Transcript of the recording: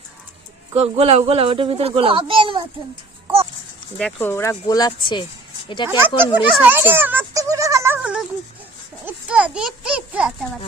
গোলাও গোলাও, ওটার ভিতর গোলাও। কবের মতন। দেখো ওরা গোলাচ্ছে, এটাকে এখন মেশাচ্ছে। আমার তো পুরো হলো হলুদ, একটু আছে, একটু একটু আছে আমার।